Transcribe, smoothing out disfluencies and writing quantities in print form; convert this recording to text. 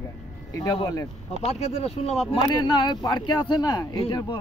এটা বলেন। পাট খেতে শুনলাম আপনি, মানে না ওই পার্কে আছে না, এটা।